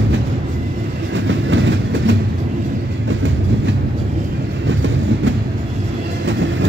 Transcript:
(no speech)